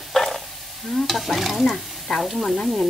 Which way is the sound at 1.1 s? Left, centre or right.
Centre.